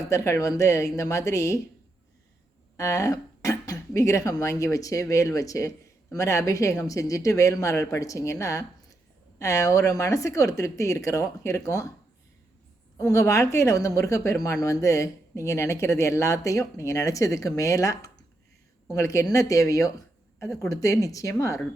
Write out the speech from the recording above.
பக்தர்கள் வந்து இந்த மாதிரி விக்கிரகம் வாங்கி வச்சு வேல் வச்சு இந்த மாதிரி அபிஷேகம் செஞ்சுட்டு வேல்மாறல் படிச்சிங்கன்னா ஒரு மனசுக்கு ஒரு திருப்தி இருக்கும். உங்கள் வாழ்க்கையில் வந்து முருகப்பெருமான் வந்து நீங்கள் நினைக்கிறது எல்லாத்தையும் நீங்கள் நினச்சதுக்கு மேலாக உங்களுக்கு என்ன தேவையோ அதை கொடுத்து நிச்சயமாக அருள்.